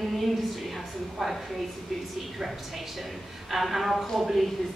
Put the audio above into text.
In the industry have sort of quite a creative boutique reputation, and our core belief is